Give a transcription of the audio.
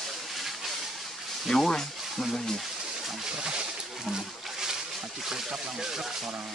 យូរហើយមិនវិញ តាមស្រុកហើយជីគោចាប់ឡើងទឹកគាត់។